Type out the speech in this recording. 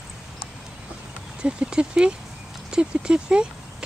Tiffy Tiffy, Tiffy Tiffy.